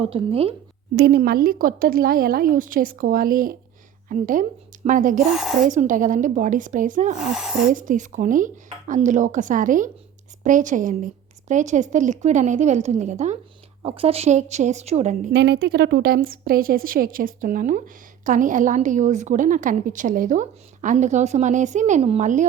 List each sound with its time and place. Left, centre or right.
0.0 s a woman's voice: right
0.9 s a woman's voice: right
5.3 s speech: centre
5.6 s a woman's voice: right
7.3 s speech: centre
7.7 s a woman's voice: right
15.3 s a woman's voice: right